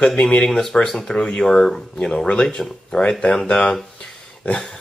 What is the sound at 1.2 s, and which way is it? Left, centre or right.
Speech, left.